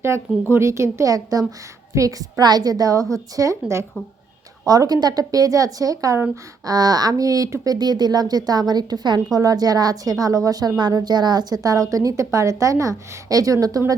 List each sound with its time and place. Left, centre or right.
0.5 s speech: right
4.6 s speech: right